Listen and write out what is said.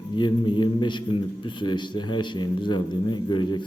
20-25 günlük bir süreçte her şeyin düzeldiğini göreceksiniz.